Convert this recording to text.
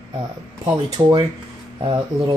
Palitoy, little